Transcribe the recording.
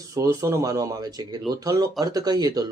1600નો માનવામાં આવે છે કે લોથલનો અર્થ કહીએ તો.